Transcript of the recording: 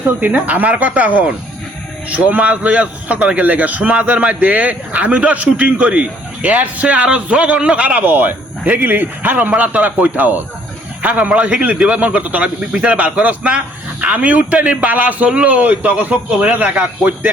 চলতি না। আমার কথা হন, সমাজ লইয়া সলতানকে লেগে সমাজের মধ্যে আমি তো শুটিং করি, এর চেয়ে আরো জঘন্য খারাপ হয়। হেগিলি হ্যাঁ রম্বালা তোরা কই থাও, হ্যাঁ রম্বালা হেগিলি দিবা মন করতো, তোরা বিচারে বার করস না। আমি উঠতে নি বালা চললো তখন চোখ হয়ে দেখা কইতে।